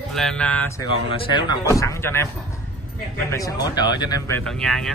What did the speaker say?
Lên Sài Gòn là xe lúc nào có sẵn cho anh em. Bên này sẽ hỗ trợ cho anh em về tận nhà nha.